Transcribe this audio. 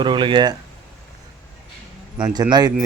ಗುರುಗಳಿಗೆ ನಾನು ಚೆನ್ನಾಗಿದ್ದೀನಿ.